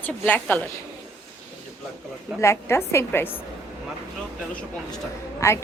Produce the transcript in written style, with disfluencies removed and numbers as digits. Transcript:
হচ্ছে black colour, ব্ল্যাকটা same price মাত্র 1350 টাকা। আর।